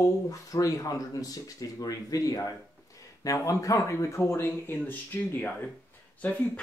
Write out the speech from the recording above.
Full 360-degree video. Now I'm currently recording in the studio, so if you